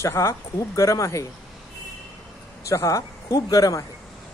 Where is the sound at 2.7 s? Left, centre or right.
Left.